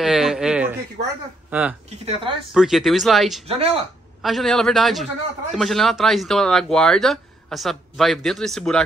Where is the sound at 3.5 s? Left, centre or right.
Centre.